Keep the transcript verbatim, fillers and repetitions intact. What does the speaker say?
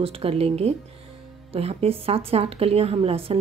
Roast कर लेंगे। तो यहाँ पे सात से आठ कलियाँ हम लहसुन।